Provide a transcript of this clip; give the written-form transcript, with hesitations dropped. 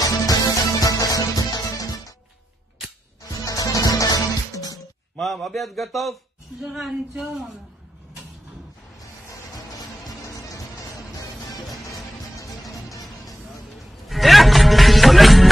Мам, обед готов? ЖагӀар, хӀинца йолу.